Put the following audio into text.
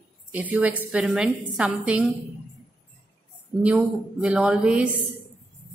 If you experiment, something new will always.